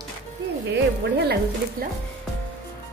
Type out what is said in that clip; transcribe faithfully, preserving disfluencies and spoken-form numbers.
ହେ, ବଢ଼ିଆ ଲାଗୁଛି ଦେଖିଲ।